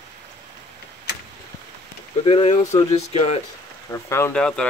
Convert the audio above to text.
But then I also just got, or found out that